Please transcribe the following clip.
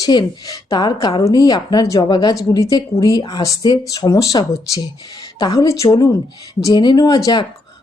তার কারণেই আপনার জবা গাছগুলিতে কুড়ি আসতে সমস্যা হচ্ছে। তাহলে চলুন জেনে নেওয়া যাক।